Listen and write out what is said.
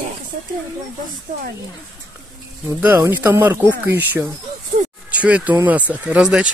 Посмотри, они прям достали. Ну да, у них там морковка еще. Что это у нас? Раздача.